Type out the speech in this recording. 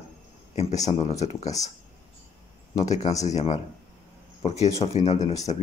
empezando los de tu casa. No te canses de amar, porque eso al final de nuestra vida.